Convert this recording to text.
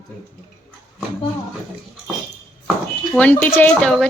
ఒంటి చేయితో ఒక.